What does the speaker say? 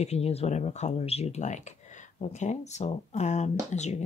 You can use whatever colors you'd like. Okay, so as you can